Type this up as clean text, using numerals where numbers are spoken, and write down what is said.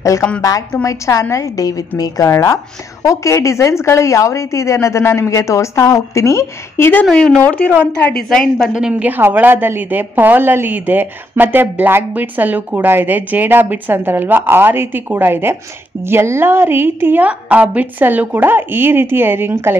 Welcome back to my channel Day with me Kannada. Okay, ಡಿಸೈನ್ಸ್ಗಳು ಯಾವ ರೀತಿ ಇದೆ ಅನ್ನೋದನ್ನ ನಿಮಗೆ ತೋರಿಸ್ತಾ ಹೋಗ್ತೀನಿ. ಇದು ನೀವು ನೋಡ್ತಿರುವಂತಹ ಡಿಸೈನ್ ಬಂದು ನಿಮಗೆ ಹವಳದಲ್ಲಿದೆ, ಪರ್ಲಲ್ಲಿ ಇದೆ, ಮತ್ತೆ ಬ್ಲ್ಯಾಕ್ ಬಿಟ್ಸ್ ಅಲ್ಲೂ ಕೂಡ ಇದೆ, ಜೇಡಾ ಬಿಟ್ಸ್ ಅಂತಾರಲ್ವಾ ಆ ರೀತಿ ಕೂಡ ಇದೆ. ಎಲ್ಲ ರೀತಿಯ ಬಿಟ್ಸ್ ಅಲ್ಲೂ ಕೂಡ ಈ ರೀತಿ ಇಯರಿಂಗ್ ಕಲೆಕ್ಷನ್.